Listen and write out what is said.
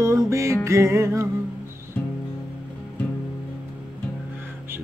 Begins.